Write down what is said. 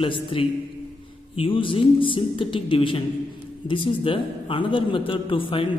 Plus 3 using synthetic division. This is the another method to find.